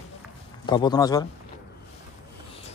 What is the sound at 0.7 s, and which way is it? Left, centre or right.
Speech, centre.